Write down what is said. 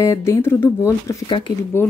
dentro do bolo, pra ficar aquele bolo